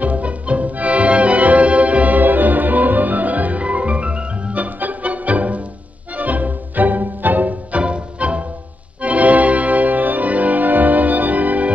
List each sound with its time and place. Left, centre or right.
0.0 s music: right
4.6 s music: right